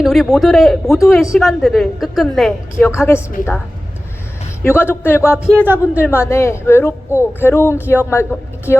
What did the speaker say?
우리 모두의 시간들을 끝끝내 기억하겠습니다. 유가족들과 피해자분들만의 외롭고 괴로운 기억.